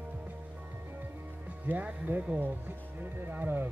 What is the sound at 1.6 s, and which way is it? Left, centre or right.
Music, right.